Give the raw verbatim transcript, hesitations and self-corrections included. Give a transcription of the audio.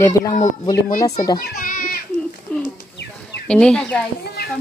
Dia bilang boleh mula sudah. Ini. Guys.